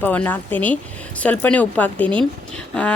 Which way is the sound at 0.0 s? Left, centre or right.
Centre.